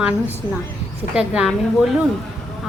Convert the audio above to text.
মানুষ না, সেটা গ্রামে বলুন।